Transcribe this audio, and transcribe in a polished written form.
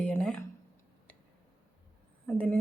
ചെയ്യണേ. അതിന്.